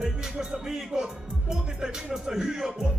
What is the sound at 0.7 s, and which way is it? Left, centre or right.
Music, centre.